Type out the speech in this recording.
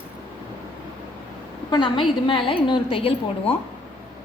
இப்போ நம்ம இது மேலே இன்னொரு தையல் போடுவோம்.